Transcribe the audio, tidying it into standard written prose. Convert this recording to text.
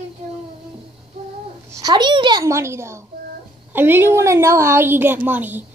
How do you get money, though? I really want to know how you get money.